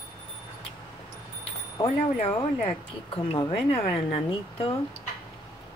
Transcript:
Hola, hola, hola, aquí como ven a Bananito.